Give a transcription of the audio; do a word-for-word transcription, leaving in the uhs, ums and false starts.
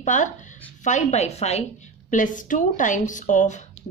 Power five by five plus two times of.